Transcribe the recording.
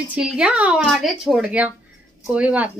छिल गया और आगे छोड़ गया, कोई बात।